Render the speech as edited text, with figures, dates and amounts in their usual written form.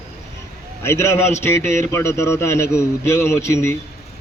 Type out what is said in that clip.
Hyderabad state ఏర్పడ్డ తర్వాత ఆయనకు ఉద్యోగం వచ్చింది.